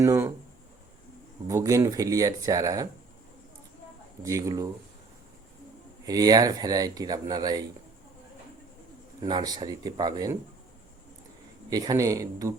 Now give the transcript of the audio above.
বোগেনভেলিয়ার চারা, যেগুলো রেয়ার ভ্যারাইটির আপনারা এই নার্সারিতে পাবেন। এখানে দুটো।